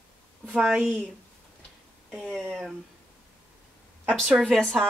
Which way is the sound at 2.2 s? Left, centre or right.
Centre.